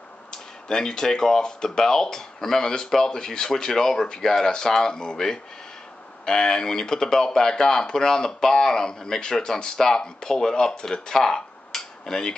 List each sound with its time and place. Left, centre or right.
0.3 s speech: centre